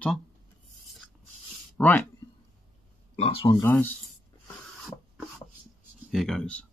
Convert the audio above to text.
Right, last one, guys. Here goes.